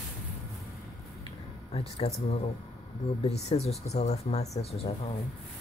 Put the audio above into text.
I just got some little bitty scissors because I left my scissors at home.